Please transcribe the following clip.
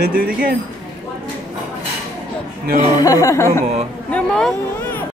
Do it again. No, no, no more. No more?